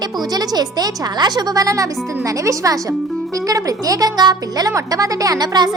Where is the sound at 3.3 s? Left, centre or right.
Right.